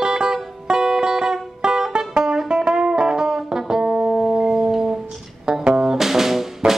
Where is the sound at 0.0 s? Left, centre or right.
Centre.